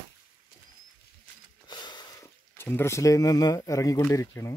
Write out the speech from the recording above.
ചന്ദ്രശിലയിൽ നിന്ന് ഇറങ്ങിക്കൊണ്ടിരിക്കുകയാണ്.